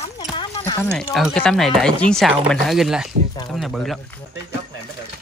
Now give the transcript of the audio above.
Cái tấm này, cái tấm này để chuyến sau mình hãy ginh lại. Tấm này bự lắm.